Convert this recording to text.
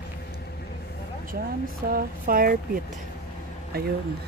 Diyan sa fire pit. Ayun.